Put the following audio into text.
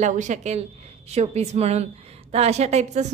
लावू शकेल शोपीस म्हणून. तर अशा टाईपचं.